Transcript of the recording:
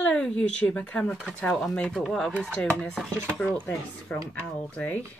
Hello YouTube, my camera cut out on me, but what I was doing is I've just brought this from Aldi.